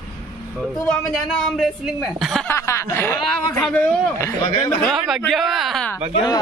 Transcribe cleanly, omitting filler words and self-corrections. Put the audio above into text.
तो तू वहाँ में जाना आर्म रेसलिंग में। वहाँ खा गए हो। भाग गया।